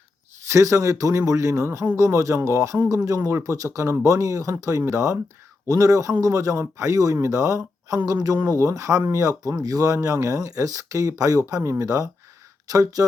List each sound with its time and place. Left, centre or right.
0.4 s a man's voice: right